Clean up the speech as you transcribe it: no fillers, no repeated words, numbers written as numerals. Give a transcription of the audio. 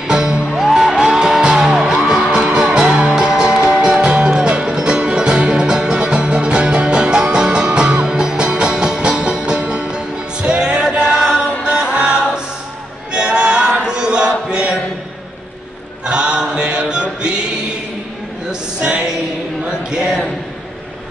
Tear down the house that I grew up in. I'll never be the same again.